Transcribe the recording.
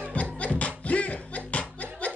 Yeah.